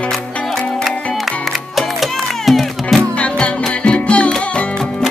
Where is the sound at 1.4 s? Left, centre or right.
Centre.